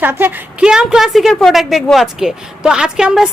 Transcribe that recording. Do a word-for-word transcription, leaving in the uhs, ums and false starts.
সাথে কিয়াম ক্লাসিকের প্রোডাক্ট দেখবো আজকে। তো আজকে আমরা।